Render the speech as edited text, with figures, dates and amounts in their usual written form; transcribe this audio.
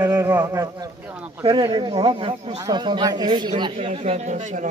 Rahmet. Verelim Muhammed Mustafa ve Ehl-i Beytine selam.